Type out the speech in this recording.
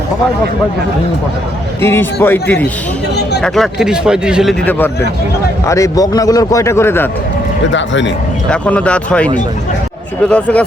30-35, 1 লাখ 30-35 হলে দিতে পারবেন। আর এই বকনাগুলোর কয়টা করে দাঁত? দাঁত হয়নি। এখনো দাঁত হয়নি। সুপ্রিয় দর্শক।